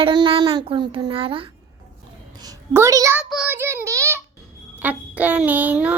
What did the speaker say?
ఎక్కడున్నాం అనుకుంటున్నారా? గుడిలో పూజ ఉంది. అక్క నేను.